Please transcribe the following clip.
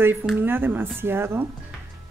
Se difumina demasiado.